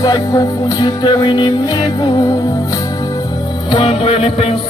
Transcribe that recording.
Vai confundir teu inimigo quando ele pensar.